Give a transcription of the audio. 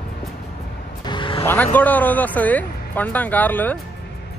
మనకు కూడా రోజు వస్తుంది, కొంటాం కార్లు.